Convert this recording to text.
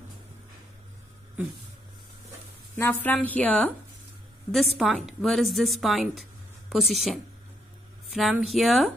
Now from here, this point, where is this point position? From here.